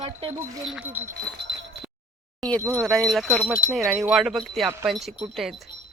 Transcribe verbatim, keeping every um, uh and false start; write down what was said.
वाटतंय भूक गेली तिची. येत म्हणून राणीला करमत नाही. राणी वाट बघते आप्पांची, कुठे आहेत.